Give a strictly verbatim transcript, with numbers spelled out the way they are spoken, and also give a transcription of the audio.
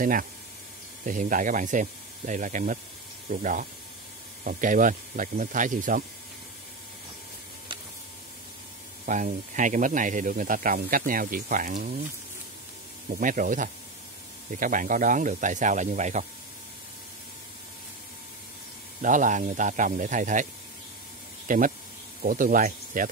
Thế nào? Thì hiện tại các bạn xem, đây là cây mít ruột đỏ, còn kề bên là cây mít Thái siêu sớm. Và hai cây mít này thì được người ta trồng cách nhau chỉ khoảng một mét rưỡi thôi. Thì các bạn có đoán được tại sao lại như vậy không? Đó là người ta trồng để thay thế cây mít của tương lai sẽ.